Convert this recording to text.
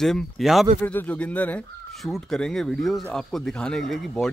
Gym. यहाँ पे फिर जो जोगिंदर हैं शूट करेंगे वीडियोस आपको दिखाने के लिए कि बॉडी।